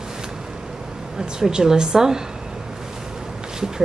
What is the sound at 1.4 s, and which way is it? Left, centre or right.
Speech, centre.